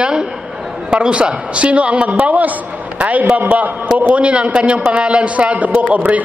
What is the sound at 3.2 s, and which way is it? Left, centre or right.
Speech, right.